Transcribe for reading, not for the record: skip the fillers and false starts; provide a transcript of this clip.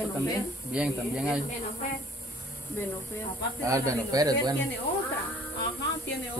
También, bien, también hay. Venofer. Aparte Ah, el Venofer es bueno. Tiene otra. Ajá, tiene.